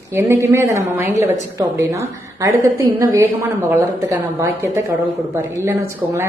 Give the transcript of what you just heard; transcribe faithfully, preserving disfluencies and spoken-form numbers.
என்னைக்குமே அதை நம்ம மைண்ட்ல வச்சுக்கிட்டோம் அப்படின்னா அடுத்தடுத்து இன்னும் வேகமா நம்ம வளர்றதுக்கான பாக்கியத்தை கடவுள் கொடுப்பாரு. இல்லைன்னு வச்சுக்கோங்களேன்.